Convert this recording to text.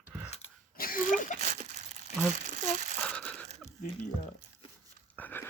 Deli ya.